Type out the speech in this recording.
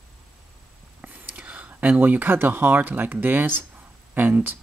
And when you cut the heart like this, and